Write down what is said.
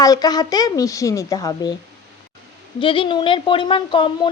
হালকা হাতে মিশিয়ে নিতে হবে। যদি নুনের পরিমাণ কম মনে